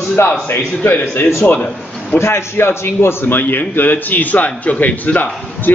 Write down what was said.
知道谁是对的，谁是错的，不太需要经过什么严格的计算就可以知道。